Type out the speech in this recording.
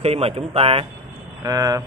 Khi mà chúng ta